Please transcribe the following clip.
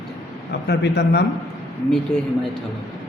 আপনার পিতার নাম? মিটু হিমায়ত হাওলাদার।